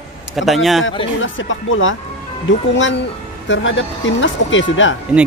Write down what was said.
Katanya. Abang pengulas sepak bola, dukungan terhadap timnas okey sudah. Ini.